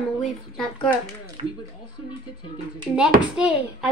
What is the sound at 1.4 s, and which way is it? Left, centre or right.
Speech, right.